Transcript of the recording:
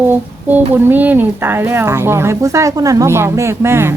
ปู่บุญมีนี่ตายแล้ว ตายแล้ว บอกให้ผู้ชายคนนั้นมาบอกเลขแม่ แม่น